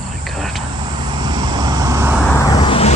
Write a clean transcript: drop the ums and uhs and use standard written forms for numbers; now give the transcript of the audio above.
My God.